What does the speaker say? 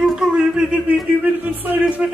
Don't believe in me even the slightest bit.